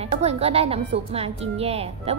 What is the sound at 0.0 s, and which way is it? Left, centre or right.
A woman's voice, right.